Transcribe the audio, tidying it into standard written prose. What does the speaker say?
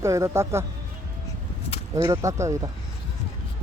여기다 닦아. 여기다 닦아, 여기다.